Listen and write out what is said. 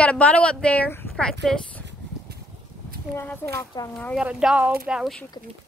Got a bottle up there, practice. And that has a knockdown now. We got a dog that I wish we could.